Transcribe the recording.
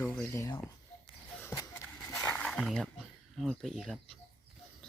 ดูไปแล้ว นี่ครับ โห้ยไปอีกครับ